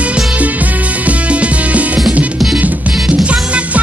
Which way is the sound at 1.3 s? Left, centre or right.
Right.